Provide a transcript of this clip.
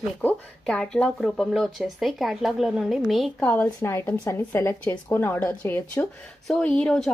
మీకు క్యాటలాగ్ రూపంలో వచ్చేస్తాయి. క్యాటలాగ్లో నుండి మీకు కావాల్సిన ఐటమ్స్ అన్ని సెలెక్ట్ చేసుకొని ఆర్డర్ చేయొచ్చు. సో ఈరోజు